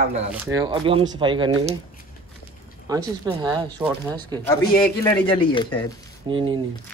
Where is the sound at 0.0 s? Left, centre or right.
Centre.